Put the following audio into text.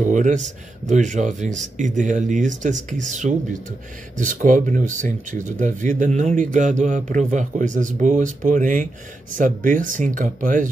Dois jovens idealistas que súbito descobrem o sentido da vida não ligado a aprovar coisas boas, porém saber-se incapaz.